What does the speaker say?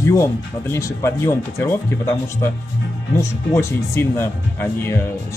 На дальнейший подъем котировки, потому что, ну уж очень сильно они